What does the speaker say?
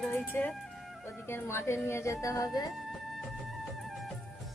রয়েছে, ওদিকে মাঠে নিয়ে যেতে হবে।